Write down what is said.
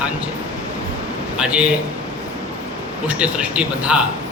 છે. આજે પુષ્ટિ સૃષ્ટિ બધા.